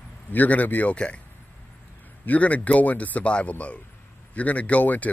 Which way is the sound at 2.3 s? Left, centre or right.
Left.